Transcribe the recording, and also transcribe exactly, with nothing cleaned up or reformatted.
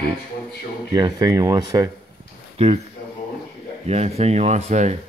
You got anything you want to say? Duke? You got anything you want to say?